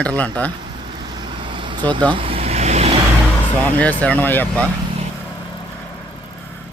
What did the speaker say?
మీటర్లు అంట. చూద్దాం. స్వామి శరణమయ్యప్ప.